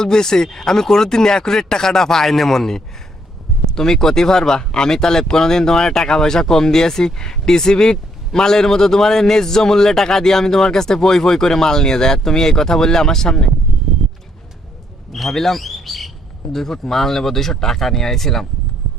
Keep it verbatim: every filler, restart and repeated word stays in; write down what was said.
বেচে আমি কোনোদিন অ্যাকুরেট টাকাটা পাই না মনে। তুমি কতি পারবা আমি তাহলে কোনোদিন তোমার টাকা পয়সা কম দিয়েছি? টিসিবি মালের মতো তোমার ন্যায্য মূল্যে টাকা দিয়ে আমি তোমার কাছ থেকে পই পই করে মাল নিয়ে যাই, আর তুমি এই কথা বললে আমার সামনে। ভাবিলাম দুই ফুট মাল নেবো, দুইশো টাকা নিয়ে আইছিলাম।